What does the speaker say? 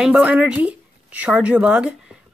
Rainbow Energy, Charjabug,